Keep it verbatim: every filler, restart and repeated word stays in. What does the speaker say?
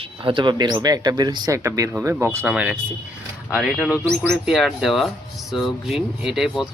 হয়তো বা বের হবে, একটা বের হচ্ছে, একটা বের হবে, বক্স নামায় রাখছি। আর এটা নতুন করে পেয়ার দেওয়া, সো গ্রিন, এটাই প্রথম।